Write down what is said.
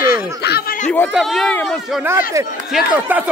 Y vos también, emocionate. Si esto está.